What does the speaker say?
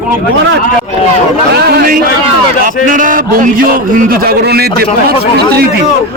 প্রথমেই আপনারা বঙ্গীয় হিন্দু জাগরণের যে 5 প্রতিনিধি,